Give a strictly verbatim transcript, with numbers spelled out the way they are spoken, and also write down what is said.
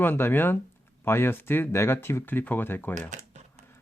한다면 biased negative clipper가 될 거예요.